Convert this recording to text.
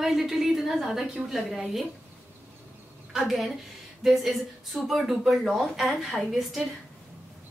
Literally इतना ज़्यादा cute लग रहा है ये। Again, this is super duper long and high waisted.